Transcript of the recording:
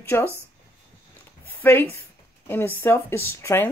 Faith in itself is strength.